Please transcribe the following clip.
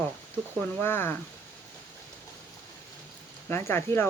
ทุกคนว่า หลังจากที่เรา